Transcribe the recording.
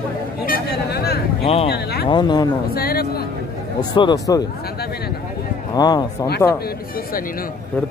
అవునవును, వస్తుంది వస్తుంది. సంత. చూస్తా నేను. పెడతా.